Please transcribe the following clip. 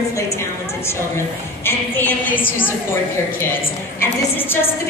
Wonderfully talented children and families who support their kids. And this is just the